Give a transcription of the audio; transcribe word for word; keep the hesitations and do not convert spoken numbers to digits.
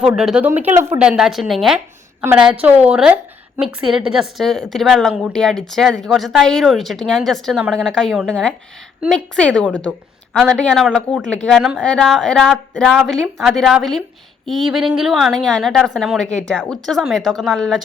Food എടുത്തു. തുമ്പിക്കുള്ള food എന്താ വെച്ചിട്ടുണ്ടെങ്കിൽ നമ്മുടെ ചോറ് മിക്സിയിലിട്ട് ജസ്റ്റ് ഇത്തിരി വെള്ളം കൂട്ടി അടിച്ച് അതിലേക്ക് കുറച്ച് തൈര് ഒഴിച്ചിട്ട് ഞാൻ ജസ്റ്റ് നമ്മളിങ്ങനെ കൈ കൊണ്ട് ഇങ്ങനെ മിക്സ് ചെയ്ത് കൊടുത്തു. എന്നിട്ട് ഞാൻ അവളുടെ കൂട്ടിലേക്ക്, കാരണം രാവിലെയും അതിരാവിലെയും ഈവനിങ്ങിലുമാണ് ഞാൻ ടെറസിന്റെ മുകളിൽ കയറ്റുക. ഉച്ച സമയത്തൊക്കെ നല്ല.